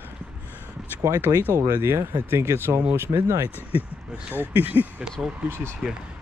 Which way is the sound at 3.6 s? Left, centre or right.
Right.